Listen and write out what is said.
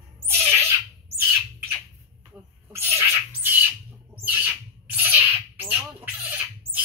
អូន។